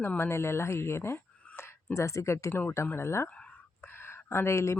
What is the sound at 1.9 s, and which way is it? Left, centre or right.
A woman's voice, left.